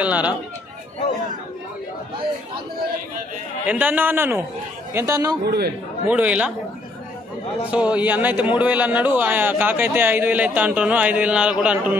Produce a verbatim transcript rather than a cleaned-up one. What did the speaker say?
వేలన్నర. ఎంత అన్నావు అన్న నువ్వు? ఎంత అన్నావు? మూడు వేలు. మూడు వేలా? సో ఈ అన్న అయితే మూడు వేలు అన్నాడు, కాకైతే ఐదు వేలు అయితే అంటున్నాడు, ఐదు వేలన్నర కూడా అంటున్నాడు.